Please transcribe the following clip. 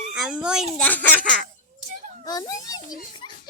안 보인다.